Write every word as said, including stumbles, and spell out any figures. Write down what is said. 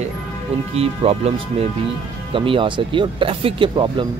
उनकी प्रॉब्लम्स में भी कमी आ सके और ट्रैफिक के प्रॉब्लम।